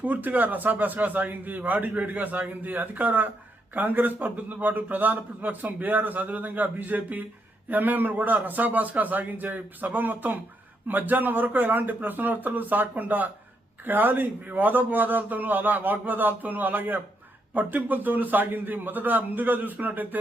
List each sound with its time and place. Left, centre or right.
0.0 s a man's voice: right